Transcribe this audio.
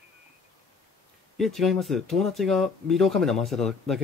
いえ、違います。友達がビデオカメラ回してただけ。